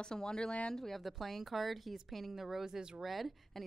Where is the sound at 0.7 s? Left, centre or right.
Centre.